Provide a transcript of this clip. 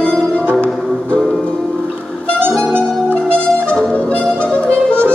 (no speech)